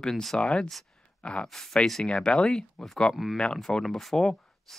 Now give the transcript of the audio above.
Open sides facing our belly. We've got mountain fold number 4.